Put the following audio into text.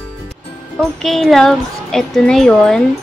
Okay, loves, eto na yon.